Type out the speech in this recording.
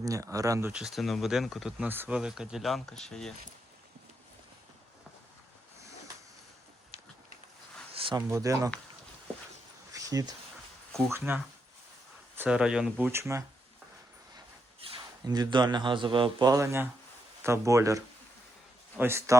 Оренду частину будинку. Тут у нас велика ділянка ще є. Сам будинок, вхід, кухня. Це район Бучми. Індивідуальне газове опалення та бойлер. Ось там.